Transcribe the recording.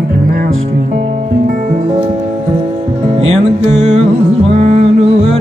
Canal Street. And the girls wonder what.